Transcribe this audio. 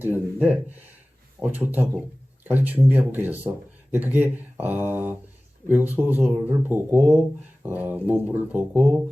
드렸는데 좋다고 아주 준비하고 계셨어. 근데 그게 외국 소설을 보고 뭐뭐를 보고.